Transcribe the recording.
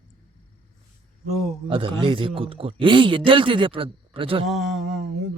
Bro. ಅದು ಅಲ್ಲೇ ಇದೆ, ಕೂತ್ಕೊಂಡು. ಏ, ಎದ್ದೇಳ್ತಿದೆ ಪ್ರಜ್ವಲ್. ಹಾಂ.